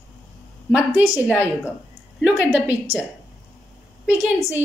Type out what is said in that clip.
Madhya Shila Yugam. Look at the picture. We can see